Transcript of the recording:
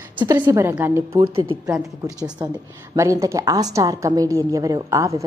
చిత్రసీమ రంగాన్ని పూర్తి దిగ్భ్రాంతికి గురిచేస్తోంది. మరి ఇంతకీ ఆ స్టార్ కమేడియన్ ఎవరో ఆ వివరాలు.